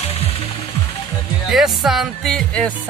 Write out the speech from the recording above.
ए शांति, ए।